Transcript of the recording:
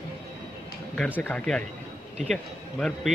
घर से खा के आइए, ठीक है, भर पेट।